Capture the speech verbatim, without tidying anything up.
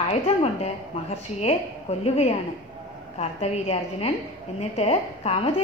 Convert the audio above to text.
ആയുധം കൊണ്ട് മഹർഷിയെ കൊല്ലുകയാണ് കാർത്തവീര്യാർജുനൻ. എന്നിട്ട് കാമധേ